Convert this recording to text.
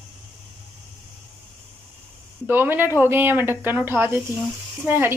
2 minute हो गए हैं, मैं ढक्कन उठा देती हूँ। इसमें हरी।